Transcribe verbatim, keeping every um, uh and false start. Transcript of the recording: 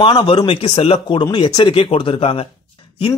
வறுமைக்கு செல்லக்கூடும்னு எச்சரிக்கை கொடுத்திருக்காங்க.